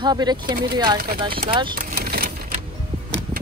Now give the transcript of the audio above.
Habire kemiriyor arkadaşlar.